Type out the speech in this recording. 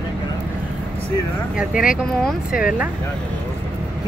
Sí, ¿verdad? Ya tiene como 11, ¿verdad?